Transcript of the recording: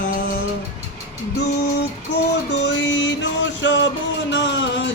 দুঃখ দৈন সব।